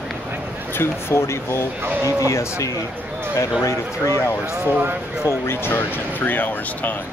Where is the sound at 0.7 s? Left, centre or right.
Left.